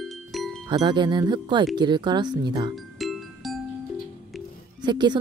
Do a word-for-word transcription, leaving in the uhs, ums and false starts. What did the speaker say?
바닥에는 흙과 이끼를 깔았습니다. 새끼 손.